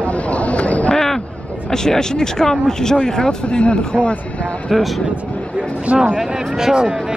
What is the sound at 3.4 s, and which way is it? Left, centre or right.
Speech, left.